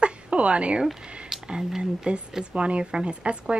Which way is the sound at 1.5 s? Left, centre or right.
Centre.